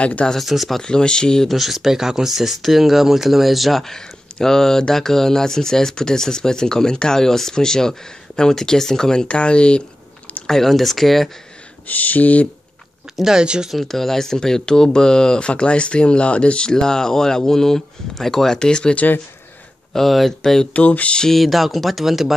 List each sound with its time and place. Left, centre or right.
0.0 s speech: left
0.4 s speech: centre
0.8 s speech: left
1.5 s speech: centre
3.8 s speech: centre
9.3 s speech: left
10.4 s speech: centre
11.9 s speech: left
13.2 s speech: centre
13.7 s speech: centre
18.6 s speech: left
19.9 s speech: centre
20.7 s speech: left
21.3 s speech: centre